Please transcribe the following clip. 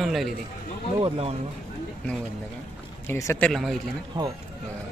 म्हणून लागली ते? 90ला म्हणलं. 90ला का? त्यांनी 70ला मागितले ना? हो. बरं.